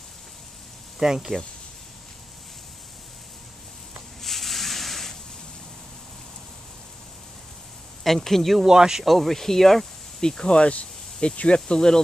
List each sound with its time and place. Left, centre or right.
0.9 s speech: centre
4.2 s a sound: centre
8.0 s speech: centre
8.6 s speech: centre
9.0 s speech: centre
10.2 s speech: centre
11.6 s speech: centre